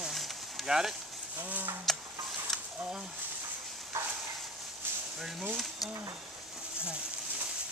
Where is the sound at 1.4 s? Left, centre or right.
Right.